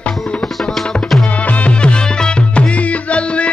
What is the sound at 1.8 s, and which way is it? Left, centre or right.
Music, left.